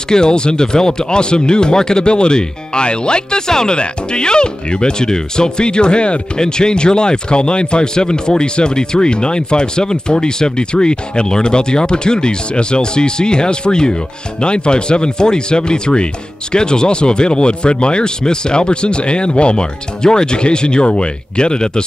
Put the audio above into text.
Skills and developed awesome new marketability. I like the sound of that. Do you? You bet you do. So feed your head and change your life. Call 957-4073, 957-4073, and learn about the opportunities SLCC has for you. 957-4073. Schedules also available at Fred Meyer, Smith's, Albertsons, and Walmart. Your education, your way. Get it at the